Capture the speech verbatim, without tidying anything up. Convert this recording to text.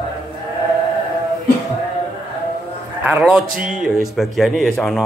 Arloji ya sebagiannya ya ana.